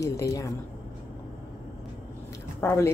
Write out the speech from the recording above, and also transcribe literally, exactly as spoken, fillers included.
Te llama. Probably.